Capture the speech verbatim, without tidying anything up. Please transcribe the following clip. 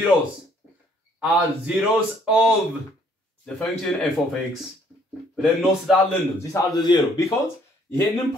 Zeros are zeros of the function f of x ብለን እንወስዳለን ነው። These are the zero because ይሄንን።